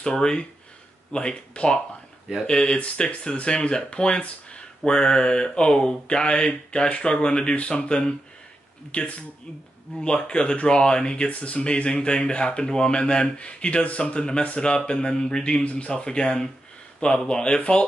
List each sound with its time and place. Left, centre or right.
0.0 s speech: centre